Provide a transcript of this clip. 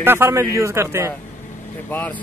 सफर में भी यूज़ करते हैं। बाहर।